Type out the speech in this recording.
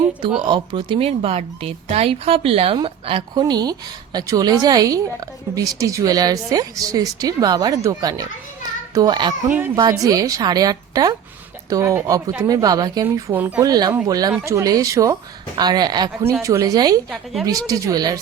কিন্তু অপ্রতিমের বার্থডে, তাই ভাবলাম এখনই চলে যাই বৃষ্টি জুয়েলার্সে সৃষ্টির বাবার দোকানে। তো এখন বাজে 8:30। তো অপ্রতিমের বাবাকে আমি ফোন করলাম, বললাম চলে এসো, আর এখনই চলে যাই বৃষ্টি জুয়েলার্স।